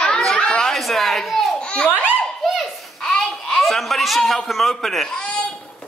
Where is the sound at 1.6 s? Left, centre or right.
Left.